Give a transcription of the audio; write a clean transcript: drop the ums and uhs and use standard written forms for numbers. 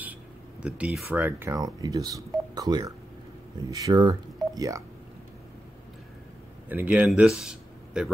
The defrag count, you just clear. Are you sure? Yeah. And again, this, it